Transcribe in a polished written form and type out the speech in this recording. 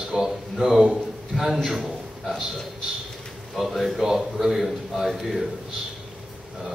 Got no tangible assets, but they've got brilliant ideas.